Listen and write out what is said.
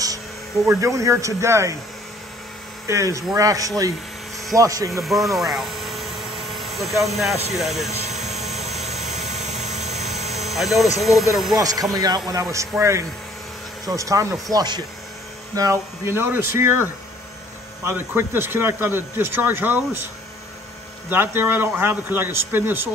What we're doing here today is we're actually flushing the burner out. Look how nasty that is. I noticed a little bit of rust coming out when I was spraying, so it's time to flush it. Now, if you notice here, by the quick disconnect on the discharge hose, that there I don't have it because I can spin this.